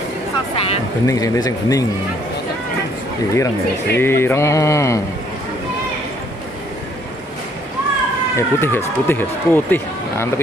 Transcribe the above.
Bening sing bening. Ireng ya, ireng. Putih guys, putih guys, putih. Mantep.